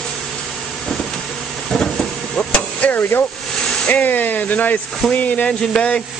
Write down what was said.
Whoop, there we go. And a nice clean engine bay.